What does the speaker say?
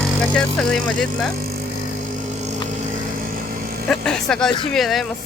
कशा आहेत सगळे? मजेत ना? सकाळची वेळ आहे मस्त.